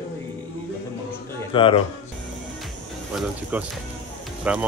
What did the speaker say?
Y lo hacemos nosotros. Claro. Bueno, chicos, tramo.